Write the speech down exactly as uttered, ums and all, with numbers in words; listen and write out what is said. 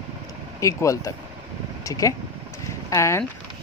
Equal तक, ठीक है। एंड।